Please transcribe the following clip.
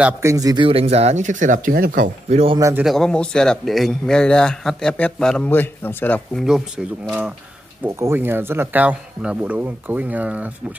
Đạp kênh review đánh giá những chiếc xe đạp chính hãng nhập khẩu. Video hôm nay giới thiệu các bác mẫu xe đạp địa hình Merida HFS 350, dòng xe đạp khung nhôm sử dụng bộ cấu hình rất là cao, là bộ đấu cấu hình bộ.